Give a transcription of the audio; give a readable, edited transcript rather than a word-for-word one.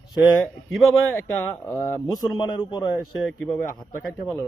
সে কিভাবে একটা মুসলমানের উপরে সে কিভাবে হাতটা কাটতে পারলো?